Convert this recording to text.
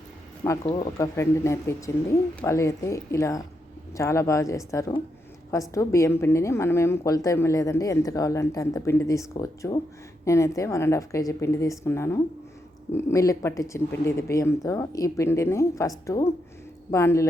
మాకు ఒక ఫ్రెండ్ నేర్పించింది. వాళ్ళు అయితే ఇలా చాలా బాగా చేస్తారు. ఫస్ట్ బియ్యం పిండిని మనం ఏం కొలత ఏమీ లేదండి, ఎంత కావాలంటే అంత పిండి తీసుకోవచ్చు. నేనైతే 1.5 కేజీ పిండి తీసుకున్నాను. మిల్లుకి పట్టించిన పిండి ఇది బియ్యంతో. ఈ పిండిని ఫస్ట్ బాండ్లీలో.